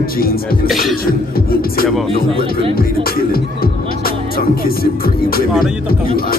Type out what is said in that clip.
Jeans in the kitchen, walked in, no weapon, made a killing. Tongue kissing pretty women. New.